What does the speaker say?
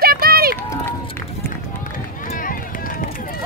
That body.